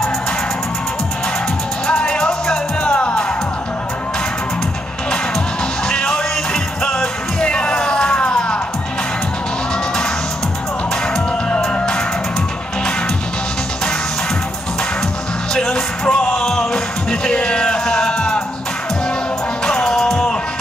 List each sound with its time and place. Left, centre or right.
1.9 s music: centre
5.9 s music: centre
15.5 s music: centre
19.6 s music: centre